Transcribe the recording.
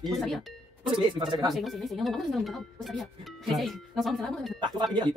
Você sabia? Você escolher, explicar certo Não sei, não sei, nem sei. Não, não, não, não, não, você sabia? Nem sei. Não só, sei lá. Tá, vou falar a primeira letra.